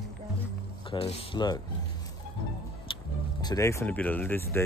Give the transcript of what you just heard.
Cause look, today finna be the littest day.